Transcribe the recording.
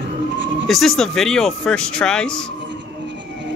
Is this the video of first tries?